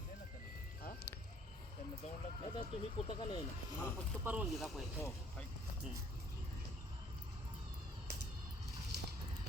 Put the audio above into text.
हा? त्यांना दौंडलाच. नाही तर तुम्ही पुस्तका नाही ना, मला फक्त परवानगी दाखवायची. हो.